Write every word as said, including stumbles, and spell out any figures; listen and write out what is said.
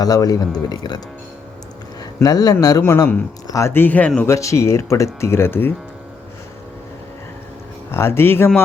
தலைவலி வந்து விடுகிறது. நல்ல நறுமணம் அதிக நுகர்ச்சி ஏற்படுத்துகிறது. அதிகமாக.